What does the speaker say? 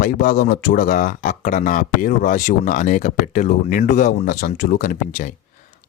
పైభాగంలో చూడగా అక్కడ నా పేరు రాసి ఉన్న అనేక పెట్టెలు, నిండుగా ఉన్న సంచులు కనిపించాయి.